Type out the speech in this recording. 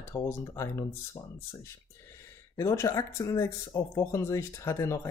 2021. Der deutsche Aktienindex auf Wochensicht hat er noch